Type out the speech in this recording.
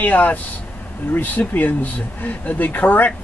Chaos recipients the correct